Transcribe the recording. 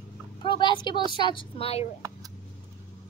Pro Basketball Shots with Myron.